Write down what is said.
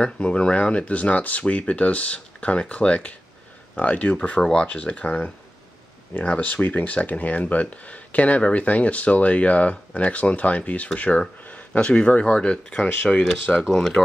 Moving around, it does not sweep, it does kind of click. I do prefer watches that kind of, you know, have a sweeping second hand, but can't have everything. It's still an excellent timepiece for sure. Now it's going to be very hard to kind of show you this glow-in-the-dark.